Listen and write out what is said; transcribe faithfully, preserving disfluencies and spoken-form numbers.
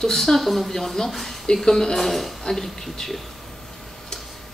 Sain comme environnement et comme euh, agriculture.